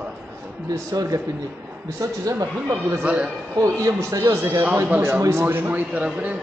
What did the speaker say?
بسیار گپی نیک. بسیار چیزای مقبول مقبول است. بله. خب، این مشتری هست دیگه. ما شما این طرف بریم.